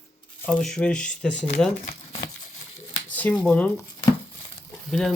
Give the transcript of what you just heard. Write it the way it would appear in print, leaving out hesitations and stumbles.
Alışveriş sitesinden Sinbo'nun blender.